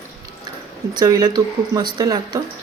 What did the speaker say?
चवीला तूप खूप मस्त लागतं.